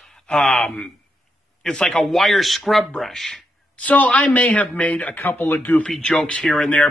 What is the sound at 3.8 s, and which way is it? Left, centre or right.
Speech, left.